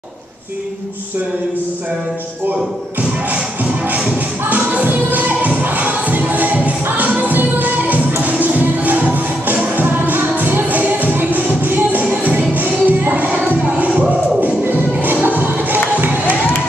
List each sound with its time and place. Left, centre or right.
3.9 s music: right
16.0 s crowd: right